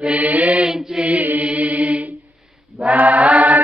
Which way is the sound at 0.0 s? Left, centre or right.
Right.